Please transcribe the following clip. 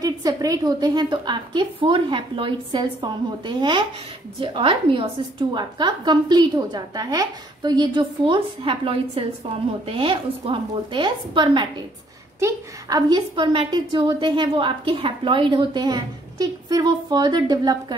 Separate होते हैं तो आपके 4 haploid cells form होते हैं और मियोसिस 2 आपका कंप्लीट हो जाता है। तो ये जो 4 haploid cells form होते हैं उसको हम बोलते हैं स्पर्मेटिड्स। ठीक, अब ये स्पर्मेटिड्स जो होते हैं वो आपके हैप्लॉइड होते हैं। ठीक, फिर वो फर्दर डेवलप।